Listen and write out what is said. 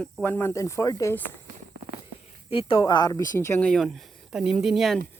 1 month and 4 days. Ito, aarbisin siya ngayon. Tanim din yan.